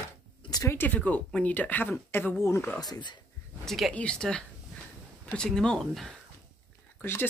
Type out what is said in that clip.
It's very difficult when you haven't ever worn glasses to get used to putting them on, because you just